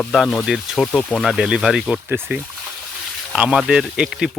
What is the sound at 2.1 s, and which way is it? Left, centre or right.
Speech, right.